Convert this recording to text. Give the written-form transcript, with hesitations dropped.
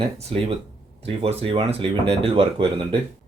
Sleeve 3/4 സ്ലീവാണ്. സ്ലീവിന്റെ എൻഡിൽ work വരുന്നുണ്ട്.